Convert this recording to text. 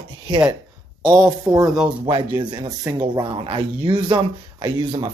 Hit all four of those wedges in a single round. I use them a